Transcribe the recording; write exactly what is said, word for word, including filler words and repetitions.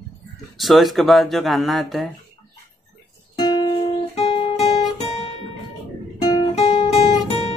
सो इसके बाद जो गाना आता है।